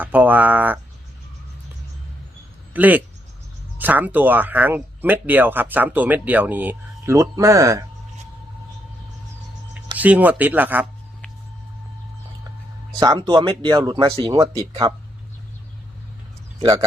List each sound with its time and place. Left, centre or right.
0.0 s speech: centre
2.7 s speech: centre
10.0 s speech: centre
13.0 s speech: centre
16.6 s speech: centre